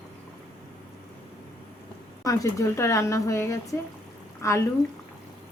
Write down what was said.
মাংসের ঝোলটা রান্না হয়ে গেছে। আলু।